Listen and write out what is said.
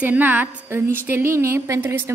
Desenat niște linii pentru că este.